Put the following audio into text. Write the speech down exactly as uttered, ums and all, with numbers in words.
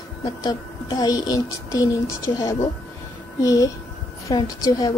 मतलब ढाई इंच तीन इंच जो है वो ये फ्रंट जो है वो।